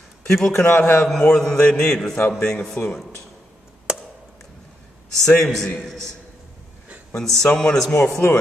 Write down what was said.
People cannot have more than they need without being affluent. Samesies. When someone is more affluent,